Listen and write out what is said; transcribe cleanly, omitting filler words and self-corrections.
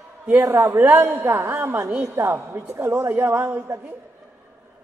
Tierra Blanca, ah, manita, pinche calor allá va ahorita aquí.